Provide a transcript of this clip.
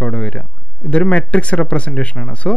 അവിടെ വരിക. ഇതൊരു മെട്രിക്സ് റെപ്രസെൻറ്റേഷൻ ആണ്. സോ